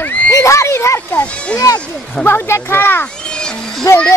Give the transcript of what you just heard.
इधर इधर कर बहुत खड़ा।